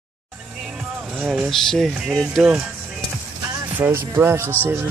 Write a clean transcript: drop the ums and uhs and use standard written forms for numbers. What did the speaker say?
Alright, let's see what it do. First breath, let's see if